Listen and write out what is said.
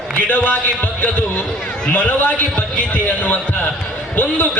ಗಿಡವಾಗಿ ಬಗ್ಗದು ಮರವಾಗಿ ಬಗ್ಗೀತೆ ಅನ್ನುವಂಥ ಒಂದು.